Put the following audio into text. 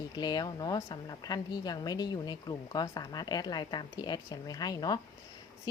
อีกแล้วเนาะสำหรับท่านที่ยังไม่ได้อยู่ในกลุ่มก็สามารถแอดไลน์ตามที่แอดเขียนไว้ให้เนาะ